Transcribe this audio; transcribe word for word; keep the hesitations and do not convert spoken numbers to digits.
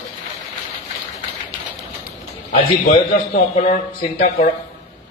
আজি বয়োজ্যেষ্ঠসকলৰ চিন্তা কৰক।